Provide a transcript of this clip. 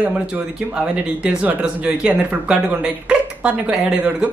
നമ്മൾ ചോദിക്കും, അവന്റെ ഡീറ്റെയിൽസും അഡ്രസ്സും ചോദിക്കും. എന്നിട്ട് ഫ്ലിപ്കാർട്ട് കൊണ്ടുപോയി ക്ലിക്ക് പറഞ്ഞ് ആഡ് ചെയ്ത് കൊടുക്കും.